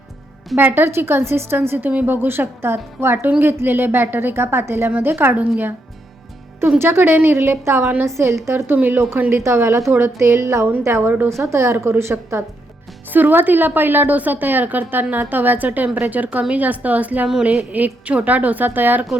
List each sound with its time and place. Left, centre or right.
0.6 s a woman's voice: right
1.8 s a woman's voice: right
2.2 s a woman's voice: right
5.3 s a woman's voice: right
6.7 s a woman's voice: right
8.0 s a woman's voice: right
8.6 s a woman's voice: right
9.3 s a woman's voice: right
11.3 s a woman's voice: right
13.1 s a woman's voice: right